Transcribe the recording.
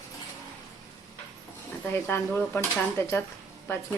आता हे तांदूळ पण छान त्याच्यात 5 मिनिट.